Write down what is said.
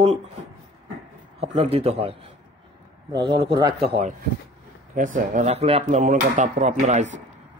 আপনার দিতে হয়, অনেকক্ষণ রাখতে হয়, ঠিক আছে? রাখলে আপনার মনে করেন তারপর আপনার আইস।